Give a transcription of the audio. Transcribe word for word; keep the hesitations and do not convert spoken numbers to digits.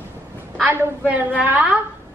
Aloe vera.